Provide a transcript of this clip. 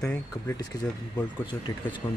हैं। कंप्लीट इसके साथ बोल्ट को जो टिट को।